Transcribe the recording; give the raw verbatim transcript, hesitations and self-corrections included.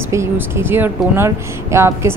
पे यूज़ कीजिए। और टोनर आपके।